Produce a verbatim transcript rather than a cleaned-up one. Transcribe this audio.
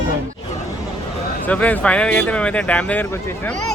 So friends, ఫైనల్గా అయితే మేమైతే డ్యామ్ దగ్గరికి వచ్చేసినాం.